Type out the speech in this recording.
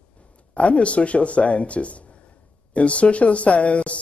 I'm a social scientist. In social science,